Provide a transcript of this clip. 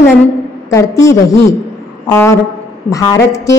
करती रही और भारत के।